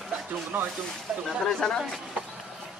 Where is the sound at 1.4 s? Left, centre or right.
Centre.